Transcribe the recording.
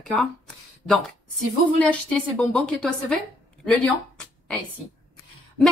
D'accord? Donc, si vous voulez acheter ces bonbons Keto ACV, le lien est ici.